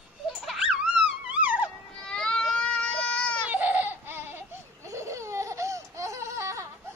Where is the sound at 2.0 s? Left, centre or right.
Centre.